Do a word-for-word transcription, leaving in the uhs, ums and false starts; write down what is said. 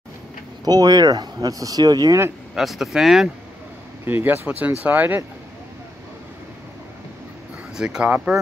Pool heater, that's the sealed unit. That's the fan. Can you guess what's inside it? Is it copper?